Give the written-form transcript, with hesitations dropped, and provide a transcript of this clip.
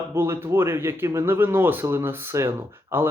Були твори, які ми не виносили на сцену, але